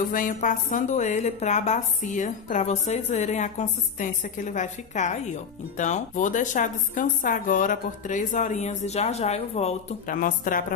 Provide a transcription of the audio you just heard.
Eu venho passando ele para a bacia para vocês verem a consistência que ele vai ficar aí, ó. Então, vou deixar descansar agora por 3 horinhas e já já eu volto para mostrar para